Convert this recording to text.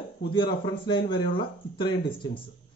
പുതിയ reference line വരെയുള്ള ഇത്രയും ഡിസ്റ്റൻസ്.